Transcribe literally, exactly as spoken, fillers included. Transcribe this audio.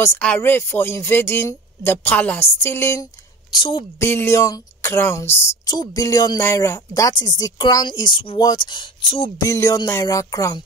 Was arraigned for invading the palace, stealing two billion crowns, two billion naira. That is, the crown is worth two billion naira crown.